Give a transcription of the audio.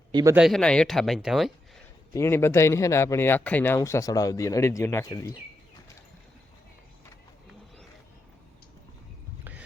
એ બધા છે ને હેઠા બાંધ્યા હોય, એની બધાને છે ને આપણે આખા ના ઊંચા ચડાવી દઈએ, અડી દઈએ, નાખી દઈએ.